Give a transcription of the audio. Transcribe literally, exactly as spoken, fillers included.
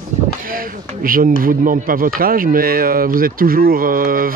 Je ne vous demande pas votre âge, mais euh, vous êtes toujours euh,